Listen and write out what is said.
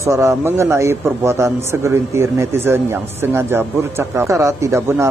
Suara mengenai perbuatan segelintir netizen yang sengaja bercakap perkara tidak benar.